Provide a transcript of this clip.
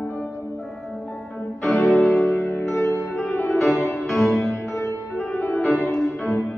(no speech)